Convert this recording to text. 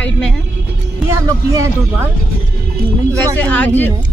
Side में है। ये हम लोग किए हैं दो बार। वैसे आज।